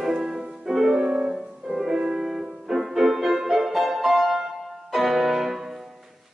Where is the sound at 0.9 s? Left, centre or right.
Right; by 5.5 s centre.